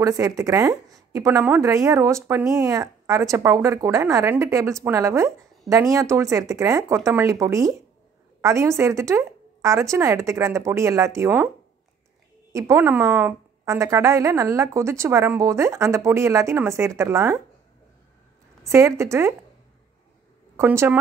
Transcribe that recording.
கூட சேர்த்துக்கிறேன். இப்போ நம்ம ட்ரையாக ரோஸ்ட் பண்ணி அரைச்ச பவுடர் கூட நான் 2 டேபிள் ஸ்பூன் அளவு தனியா தூள் சேர்த்துக்கிறேன். கொத்தமல்லி பொடி அதையும் சேர்த்துட்டு அரைச்சி நான் எடுத்துக்கிறேன் அந்த பொடி எல்லாத்தையும். இப்போது நம்ம அந்த கடாயில் நல்லா கொதித்து வரும்போது அந்த பொடி எல்லாத்தையும் நம்ம சேர்த்துடலாம். சேர்த்துட்டு கொஞ்சமாக